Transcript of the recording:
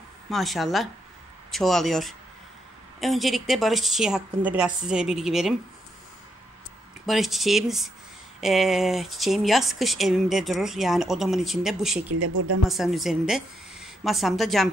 Maşallah çoğalıyor. Öncelikle barış çiçeği hakkında biraz sizlere bilgi vereyim. Barış çiçeğim yaz kış evimde durur. Yani odamın içinde bu şekilde, burada masanın üzerinde. Masamda cam.